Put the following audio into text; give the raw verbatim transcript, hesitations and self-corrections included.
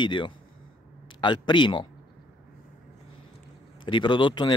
Video, al primo, riprodotto nel